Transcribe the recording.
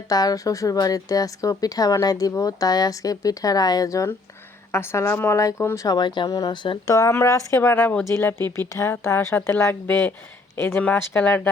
তার শ্বশুর বাড়িতে আজকেও পিঠা বানাই দিব, তাই আজকে পিঠার আয়োজন। আসসালামু আলাইকুম, সবাই কেমন আছেন? তো আমরা আজকে বানাবো জিলাপি পিঠা। তার সাথে লাগবে এই যে মাসকালার।